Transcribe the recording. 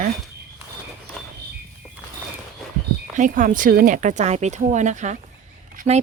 ให้ความชื้นเนี่ยกระจายไปทั่วนะคะ ใน